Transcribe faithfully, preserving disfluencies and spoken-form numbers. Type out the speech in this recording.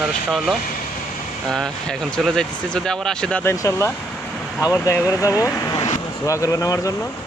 আনারস খাওয়ালো। আহ, এখন চলে যাইতেছি। যদি আবার আসে দাদা, ইনশাল্লাহ আবার দেখা করে যাবো। দোয়া করবেন আমার জন্য।